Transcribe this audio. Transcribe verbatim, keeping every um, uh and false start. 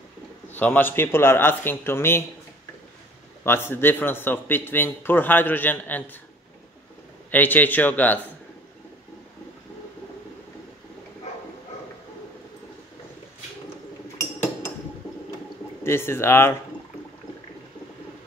So much people are asking to me what's the difference of between pure hydrogen and H H O gas. This is our